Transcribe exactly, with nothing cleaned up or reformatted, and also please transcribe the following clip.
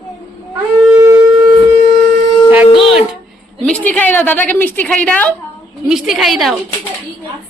হ্যাঁ, গুড। মিষ্টি খাই দাও দাদাকে, মিষ্টি খাই দাও, মিষ্টি খাই দাও।